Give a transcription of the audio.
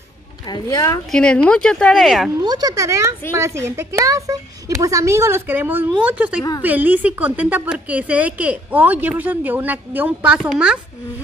Adiós. Tienes mucha tarea. Tienes mucha tarea para la siguiente clase. Y pues amigos, los queremos mucho. Estoy feliz y contenta porque sé de que hoy Jefferson dio un paso más.